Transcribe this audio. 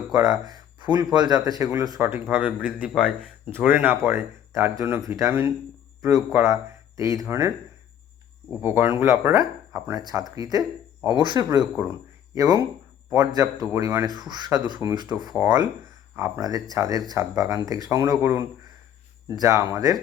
করা, ফুল ফল যাতে সেগুলো সঠিকভাবে বৃদ্ধি পায়, ঝরে না পড়ে, তার জন্য ভিটামিন প্রয়োগ করা। তো এই ধরনের উপকরণগুলো আপনারা আপনার ছাদ কৃষিতে অবশ্যই প্রয়োগ করুন এবং পর্যাপ্ত পরিমাণে সুস্বাদু সুমিষ্ট ফল আপনাদের ছাদ বাগান থেকে সংগ্রহ করুন, যা আমাদের।